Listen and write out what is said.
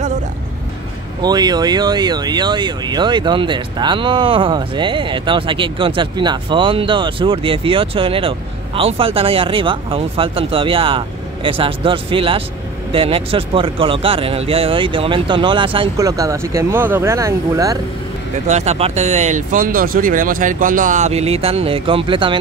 Uy, uy, uy, uy, uy, uy, uy, ¿dónde estamos? Estamos aquí en Concha Espina, fondo sur, 18 de enero. Aún faltan ahí arriba, aún faltan todavía esas dos filas de nexos por colocar. En el día de hoy, de momento, no las han colocado, así que en modo gran angular de toda esta parte del fondo sur y veremos a ver cuándo habilitan completamente.